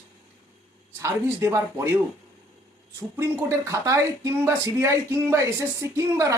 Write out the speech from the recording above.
service দেবার পরেও supreme কোর্টের খাতায় কিংবা সিবিআই কিংবা এসএসসি কিংবা